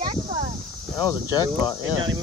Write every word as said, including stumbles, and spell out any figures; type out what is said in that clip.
That was a jackpot, yeah.